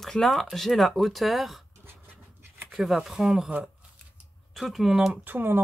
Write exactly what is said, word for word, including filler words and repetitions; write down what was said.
Donc là, j'ai la hauteur que va prendre toute mon, tout mon